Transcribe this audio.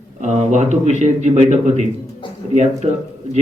वाहतूक विषयक जी बैठक होती, तर यात जे